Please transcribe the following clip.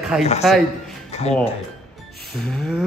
買いたい。もうす。